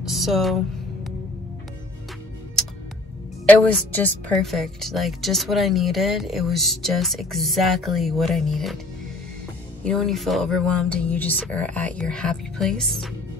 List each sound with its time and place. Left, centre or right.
0.1 s a woman's voice: centre
3.4 s a woman's voice: centre
9.8 s a woman's voice: centre